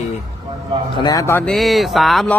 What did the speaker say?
คะแนนตอนนี้